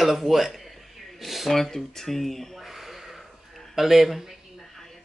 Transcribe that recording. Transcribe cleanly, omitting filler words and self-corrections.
Of what? 1 through 10. 11.